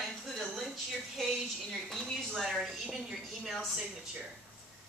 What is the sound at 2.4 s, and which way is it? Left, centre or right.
Speech, centre.